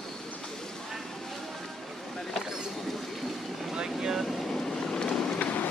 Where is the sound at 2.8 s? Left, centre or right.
Centre.